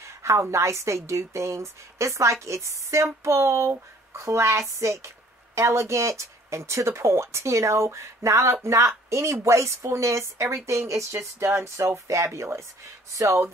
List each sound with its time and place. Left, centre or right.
0.0 s a woman's voice: right
13.1 s a woman's voice: right